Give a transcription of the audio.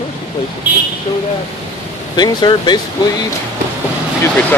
Touristy places, just to show that things are basically, excuse me, sorry.